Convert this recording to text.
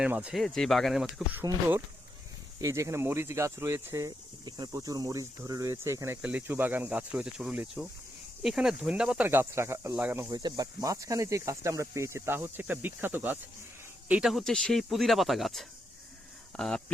মাঝে যে বাগানের মাঝে খুব সুন্দর, এই যে এখানে মরিচ গাছ রয়েছে, এখানে প্রচুর মরিচ ধরে রয়েছে, এখানে একটা লিচু বাগান গাছ রয়েছে, ছোট লিচু, এখানে ধনিয়া পাতার গাছ লাগানো হয়েছে। বাট মাঝখানে যে গাছটা আমরা পেয়েছি তা হচ্ছে একটা বিখ্যাত গাছ, এটা হচ্ছে সেই পুদিনা পাতা গাছ।